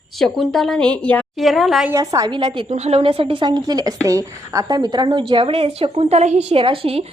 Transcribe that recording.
शकुंतलाने या शेराला या सावीला तेथून हलवण्यासाठी सांगितलेले असते. आता मित्रांनो, ज्यावेळेस शकुंतला ही शेराशी